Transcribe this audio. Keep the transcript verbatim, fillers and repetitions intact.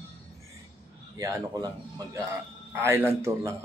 Iano ko lang, mag uh, island tour lang.